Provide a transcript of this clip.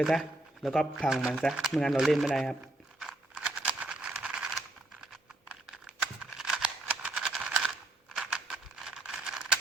ซะแล้วก็พังมันซะไม่งั้นเราเล่นไม่ได้ครับ